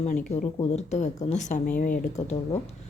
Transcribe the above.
മണിക്കൂർ കുതിർത്ത് വെക്കുന്ന സമയമേ എടുക്കത്തുള്ളൂ.